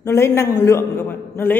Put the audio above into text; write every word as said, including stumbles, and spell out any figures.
Nó lấy năng lượng các bạn, nó lấy.